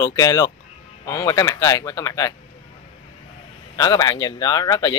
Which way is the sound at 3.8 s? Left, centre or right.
Centre.